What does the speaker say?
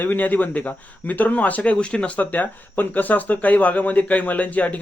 नवीन यादी बनते का? मित्रांनो, अशा काही गोष्टी नसतात त्या. पण कसं असतं, काही भागामध्ये काही महिलांची या ठिकाणी.